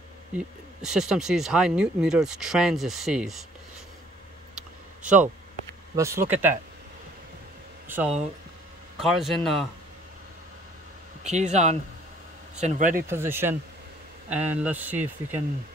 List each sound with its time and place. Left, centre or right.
0.8 s speech: centre
5.9 s speech: centre
7.9 s speech: centre
11.2 s speech: right
13.0 s speech: centre